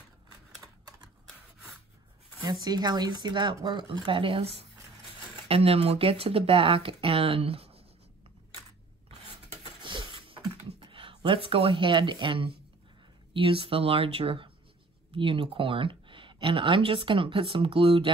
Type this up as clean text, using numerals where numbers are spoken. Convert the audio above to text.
And see how easy that is? And then we'll get to the back and let's go ahead and use the larger unicorn. And I'm just going to put some glue down.